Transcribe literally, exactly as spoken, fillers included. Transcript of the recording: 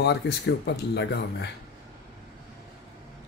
Mark इसके ऊपर लगा हुआ है।